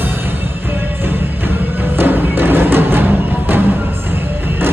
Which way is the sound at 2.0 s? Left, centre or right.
Right.